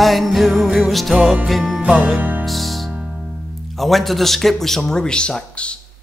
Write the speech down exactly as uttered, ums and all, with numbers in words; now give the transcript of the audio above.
I knew he was talking bollocks. I went to the skip with some rubbish sacks.